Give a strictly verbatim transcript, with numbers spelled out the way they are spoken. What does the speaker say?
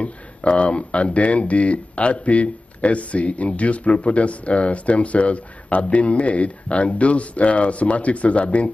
Um, and then the I P S C, induced pluripotent uh, stem cells, have been made, and those uh, somatic cells have been